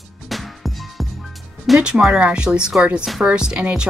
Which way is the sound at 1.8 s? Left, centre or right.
Centre.